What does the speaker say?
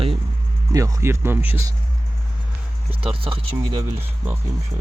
Yok, yırtmamışız. Yırtarsak içim gidebilir. Bakayım şöyle.